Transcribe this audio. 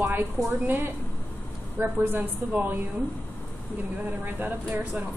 Y coordinate represents the volume. I'm going to go ahead and write that up there so I don't